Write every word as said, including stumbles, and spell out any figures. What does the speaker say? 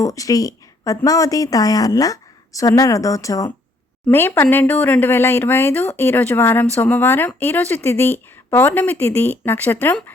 శ్రీ పద్మావతి తాయార్ల స్వర్ణ రథోత్సవం. మే పన్నెండు రెండు వేల ఇరవై ఐదు ఈరోజు వారం సోమవారం. ఈరోజు తిథి పౌర్ణమి తిథి, నక్షత్రం.